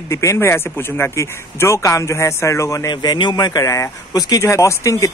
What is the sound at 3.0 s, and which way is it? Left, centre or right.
Speech, left.